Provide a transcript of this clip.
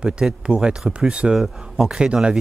Peut-être pour être plus ancré dans la vie.